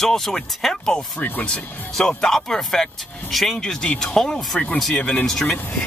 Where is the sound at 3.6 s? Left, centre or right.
Centre.